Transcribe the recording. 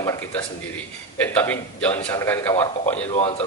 Kamar kita sendiri. Tapi jangan disarankan di kamar, pokoknya ruangan.